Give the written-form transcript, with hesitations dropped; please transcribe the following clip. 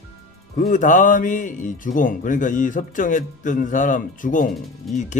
그 다음이 이 주공, 그러니까 이 섭정했던 사람 주공, 이.